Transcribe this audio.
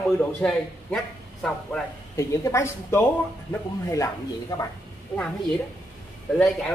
50 độ C ngắt xong qua đây. Thì những cái máy sinh tố nó cũng hay làm như vậy các bạn, nó làm cái gì đó, từ đây chạy.